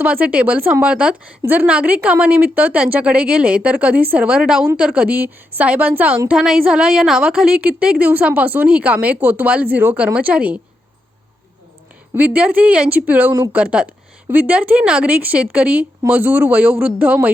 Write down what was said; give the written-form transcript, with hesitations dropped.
महत्वाचे टेबल सांभाळतात. जर नागरिक कामानिमित्त त्यांच्याकडे गेले तर कधी सर्व्हर डाऊन तर कधी साहेबांचा अंगठा नाही झाला या नावाखाली कित्येक दिवसांपासून ही कामे कोतवाल झिरो कर्मचारी विद्यार्थी यांची पिळवणूक करतात. विद्यार्थी, नागरिक, शेतकरी, मजूर, वयोवृद्ध,